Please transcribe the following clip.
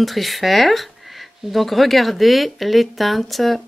Trifère. Donc regardez les teintes.